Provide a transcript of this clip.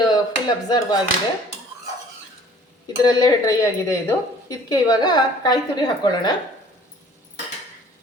Full observe ಆಗಿದೆ, ಇದರಲ್ಲೇ dry ಆಗಿದೆ ಇದು. ಇದಕ್ಕೆ ಇವಾಗ ಕಾಯಿ ತುರಿ ಹಾಕ್ಕೊಳ್ಳೋಣ.